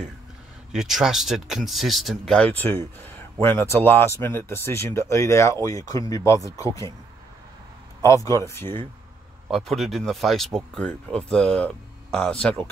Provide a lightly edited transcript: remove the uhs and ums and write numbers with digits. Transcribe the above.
Your trusted, consistent go-to when it's a last-minute decision to eat out or you couldn't be bothered cooking. I've got a few. I put it in the Facebook group of the Central.